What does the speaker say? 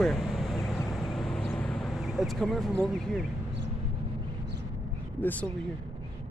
It's coming from over here. This over here.